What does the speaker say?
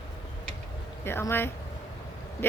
เดี๋ยวเอาไหม